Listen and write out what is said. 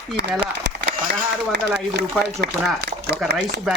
ఈ నెల 1605 రూపాయల చొప్పున ఒక రైస్ బ్యాగ్.